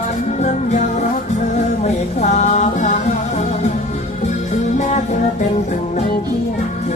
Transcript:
นั้นยังรักเธอไม่คลาย ถึงแม้เธอเป็นถึงนางเกี้ย